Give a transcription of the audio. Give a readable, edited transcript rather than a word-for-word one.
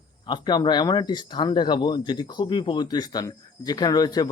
আজকে আমরা এমন একটি স্থান দেখাবো যেটি খুবই পবিত্র স্থান, যেখানে রয়েছে।